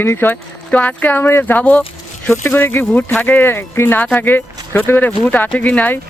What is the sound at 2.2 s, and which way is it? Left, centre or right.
Speech, left.